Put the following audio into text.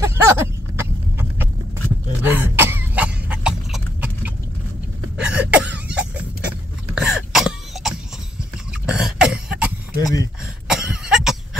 Hey, baby. Baby.